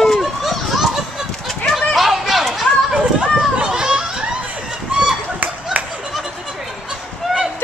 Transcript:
Oh no! Into the tree.